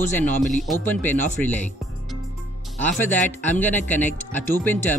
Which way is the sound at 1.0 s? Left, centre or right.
Centre.